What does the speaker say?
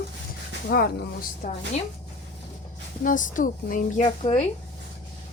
В гарному стані. Наступний м'який.